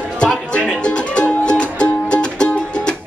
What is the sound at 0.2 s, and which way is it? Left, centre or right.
Music, left.